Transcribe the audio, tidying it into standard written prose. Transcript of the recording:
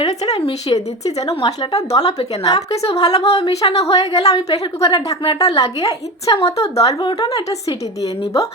নেড়ে চেড়ে মিশিয়ে দিচ্ছি যেন মশলাটা দলা পেকে না। সব কিছু ভালোভাবে মেশানো হয়ে গেলে আমি প্রেসার কুকারের ঢাকনাটা লাগিয়ে ইচ্ছা মতো 10-12টা না একটা সিটি দিয়ে নিব।